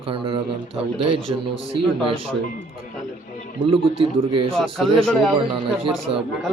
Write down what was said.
ಮುಖಂಡರಾದಂಥ Udaya Jannu, C Umesh, ಮುಳ್ಳುಗುತ್ತಿ Durgesh, Suresh, Obanna, Nazeer Sab.